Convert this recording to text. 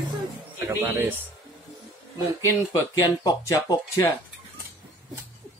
Sekretaris. Mungkin bagian pokja-pokja.